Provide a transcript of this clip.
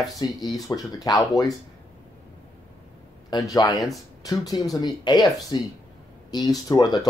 NFC East, which are the Cowboys and Giants. Two teams in the AFC East, who are the